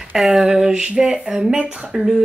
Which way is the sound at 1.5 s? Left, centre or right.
Right.